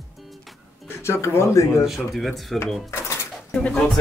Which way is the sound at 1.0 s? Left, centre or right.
Left.